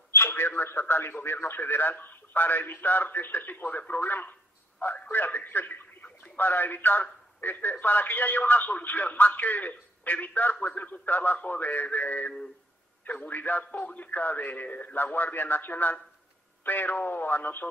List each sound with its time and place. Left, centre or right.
0.1 s a man's voice: left